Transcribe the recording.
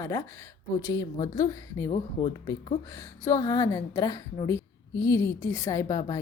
ಪೂಜೆಯ ಮೊದಲು ನೀವು ಓದಬೇಕು. ಸೊ ಆ ನಂತರ ನೋಡಿ, ಈ ರೀತಿ ಸಾಯಿಬಾಬಾ.